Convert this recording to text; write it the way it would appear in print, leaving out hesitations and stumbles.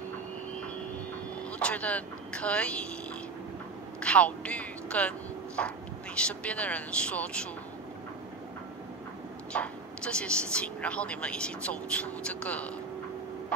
我觉得可以考虑跟你身边的人说出这些事情，然后你们一起走出这个。